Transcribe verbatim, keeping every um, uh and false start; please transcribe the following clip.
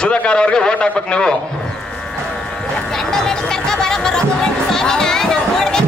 ಸುಧಾಕರ್ ಅವ್ರಿಗೆ ಓಟ್ ಹಾಕ್ಬೇಕು ನೀವು.